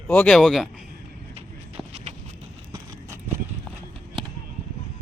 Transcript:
Okay okay.